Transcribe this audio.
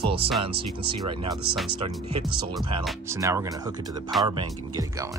Full sun, so you can see right now the sun's starting to hit the solar panel. So now we're gonna hook it to the power bank and get it going.